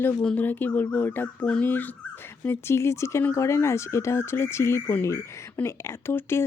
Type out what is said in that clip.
বন্ধুরা কি বলবো, ওটা পনির মানে চিলি চিকেন করে না, এটা হচ্ছিলো চিলি পনির। মানে এত।